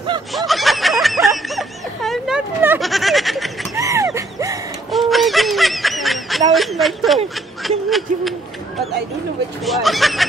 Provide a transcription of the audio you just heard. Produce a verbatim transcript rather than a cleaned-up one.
I'm not lucky. Oh my God. Now it's my turn. But I don't know which one.